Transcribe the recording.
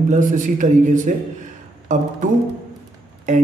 Plus इसी तरीके से अप टू।